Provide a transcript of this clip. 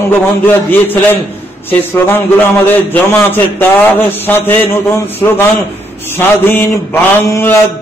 বঙ্গবন্ধুরা দিয়েছিলেন, সেই স্লোগানগুলো আমাদের জমা আছে। তার সাথে নতুন স্লোগান স্বাধীন বাংলা।